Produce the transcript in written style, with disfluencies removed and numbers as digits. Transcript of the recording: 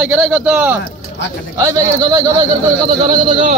কত?